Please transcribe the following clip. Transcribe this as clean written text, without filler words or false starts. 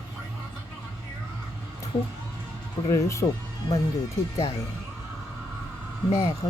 ทุกข์หรือสุขมันอยู่ที่ใจ แม่เขา